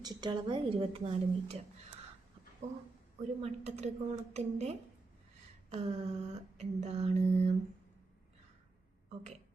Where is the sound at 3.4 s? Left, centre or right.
Right.